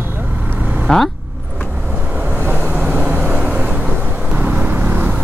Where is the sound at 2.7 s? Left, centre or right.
Centre.